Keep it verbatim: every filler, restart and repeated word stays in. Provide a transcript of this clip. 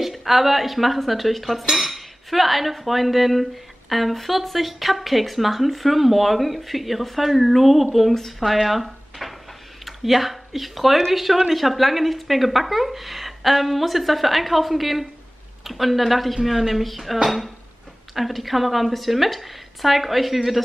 Aber ich mache es natürlich trotzdem für eine Freundin ähm, vierzig Cupcakes machen für morgen, für ihre Verlobungsfeier. Ja, ich freue mich schon. Ich habe lange nichts mehr gebacken, ähm, muss jetzt dafür einkaufen gehen. Und dann dachte ich mir, nehme ich ähm, einfach die Kamera ein bisschen mit, zeige euch, wie wir das